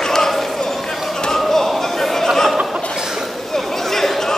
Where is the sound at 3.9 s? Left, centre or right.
Centre.